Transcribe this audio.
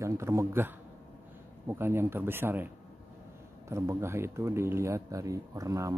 Yang termegah, bukan yang terbesar ya. Termegah itu dilihat dari ornamen.